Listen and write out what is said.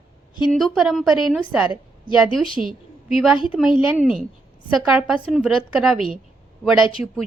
हिंदू परंपरेनुसार या दिवशी विवाहित महिलांनी सकाळपासून व्रत करावे. वडाची पूजा.